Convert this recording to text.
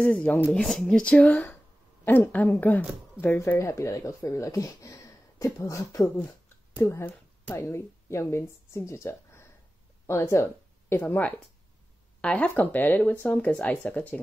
This is Youngbin's signature, and I'm very, very happy that I got very lucky to pull to have finally Youngbin's signature on its own, if I'm right. I have compared it with some because I suck at